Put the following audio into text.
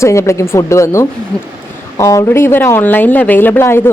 കഴിഞ്ഞപ്പോഴേക്കും ഫുഡ് വന്നു. ഓൾറെഡി ഇവർ ഓൺലൈനിൽ അവൈലബിൾ ആയത്.